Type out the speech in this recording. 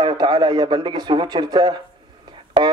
Tacaala ayaa bandhig isugu jirta.